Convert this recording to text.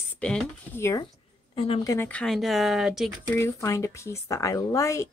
Bin here, and I'm going to kind of dig through, find a piece that I like.